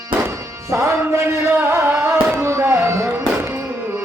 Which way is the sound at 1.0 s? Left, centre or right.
Right.